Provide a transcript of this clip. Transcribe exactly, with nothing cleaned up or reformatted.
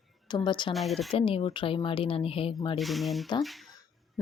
ತುಂಬ ಚೆನ್ನಾಗಿರುತ್ತೆ. ನೀವು ಟ್ರೈ ಮಾಡಿ ನಾನು ಹೇಗೆ ಮಾಡಿದ್ದೀನಿ ಅಂತ.